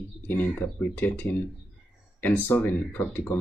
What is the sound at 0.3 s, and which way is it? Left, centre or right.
Speech, left.